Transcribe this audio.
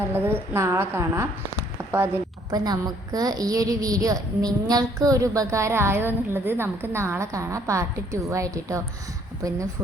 എന്നുള്ളത് നാളെ കാണാം. അപ്പോൾ നമുക്ക് ഈ ഒരു വീഡിയോ നിങ്ങൾക്ക് ഒരു ഉപകാരമായോ എന്നുള്ളത് നമുക്ക് നാളെ കാണാം, പാർട്ട് 2 ആയിട്ട് കേട്ടോ. അപ്പോൾ ഇന്ന്.